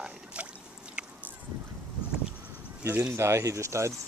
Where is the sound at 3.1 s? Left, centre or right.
Right.